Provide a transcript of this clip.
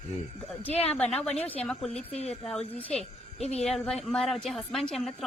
જે આ બનાવ બન્યો છે એમાં કુલદીપસિંહ રાઉલજી છે એ વિરલભાઈ મારા જે હસબન્ડ છે એમને.